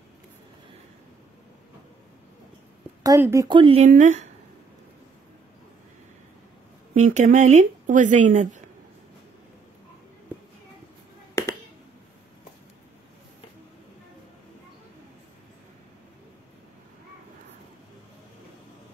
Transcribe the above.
قلب كل من كمال وزينب.